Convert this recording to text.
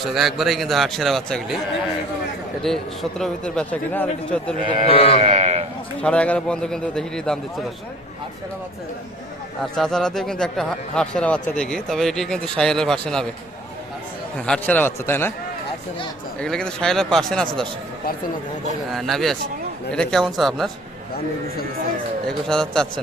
একবারেই কিন্তু হাট সেরা বাচ্চাগুলি। এটি 17 ভিতর বেচা কিনা আর এটি 14-র ভিতর 11.5 পর্যন্ত কিন্তু দেখি দাম দিচ্ছে দর্শক। আর চাচারাতেও কিন্তু একটা হাট সেরা বাচ্চা দেখি, তবে এটি কিন্তু সাইলের পার্সেন্ট হবে। হাট সেরা বাচ্চা, তাই না? এগুলো কিন্তু সাইলের পার্সেন্ট আছে দর্শক। হ্যাঁ, নাভি আছে। এটা কেমন স্যার আপনার? 21,000 চাচ্ছেন।